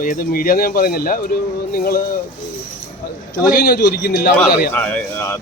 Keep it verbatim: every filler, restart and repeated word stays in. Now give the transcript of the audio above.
ഏത് മീഡിയ ഞാൻ പറയുന്നില്ല. ഒരു നിങ്ങൾ ചോദ്യം ഞാൻ ചോദിക്കുന്നില്ല, അവർക്കറിയാം. ആ, ആ.